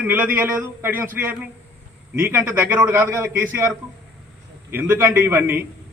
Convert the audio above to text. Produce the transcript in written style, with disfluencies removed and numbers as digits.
నిలదీయలేదు కడియం శ్రీహరిని? నీకంటే దగ్గరోడు కాదు కదా కేసీఆర్కు. ఎందుకంటే ఇవన్నీ?